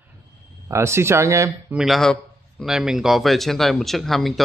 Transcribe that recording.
Xin chào anh em, mình là Hợp. Hôm nay mình có về trên tay một chiếc Hamilton.